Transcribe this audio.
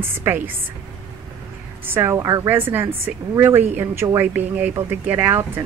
Space. So our residents really enjoy being able to get out.